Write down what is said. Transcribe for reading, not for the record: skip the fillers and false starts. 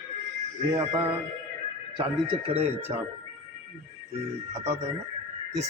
हे आता चांदीचे कडे आहेत चार, ते हातात आहे ना ते.